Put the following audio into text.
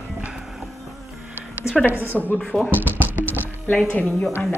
This product is also good for lightening your under